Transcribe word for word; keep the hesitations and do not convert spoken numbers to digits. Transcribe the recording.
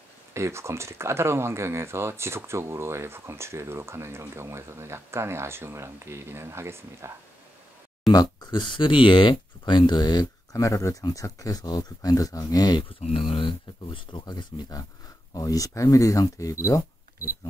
AF 검출이 까다로운 환경에서 지속적으로 AF 검출에 노력하는 이런 경우에서는 약간의 아쉬움을 남기기는 하겠습니다. 마크 쓰리의 뷰파인더에 카메라를 장착해서 뷰파인더 상의 AF 성능을 살펴보시도록 하겠습니다. 어, 이십팔 밀리미터 상태이고요. AF.